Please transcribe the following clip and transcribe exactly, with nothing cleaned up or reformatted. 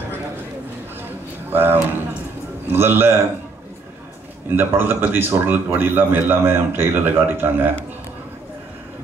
ஆம், முதல்ல இந்த படத்தை பற்றி சொல்கிறதுக்கு வழி இல்லாமல் எல்லாமே ட்ரெய்லரில் காட்டிட்டாங்க.